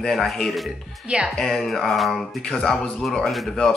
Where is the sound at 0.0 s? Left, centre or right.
Centre.